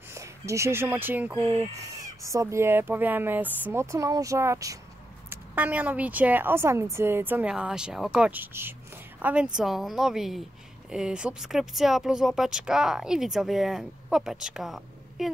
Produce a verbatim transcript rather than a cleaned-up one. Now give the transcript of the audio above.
W dzisiejszym odcinku sobie powiemy smutną rzecz, a mianowicie o samicy, co miała się okocić. A więc co, nowi y, subskrypcja plus łapeczka i widzowie łapeczka. Więc